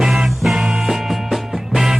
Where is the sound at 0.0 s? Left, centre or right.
Centre.